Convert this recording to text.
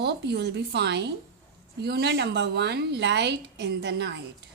Hope you will be fine. Unit number 1, Light in the Night.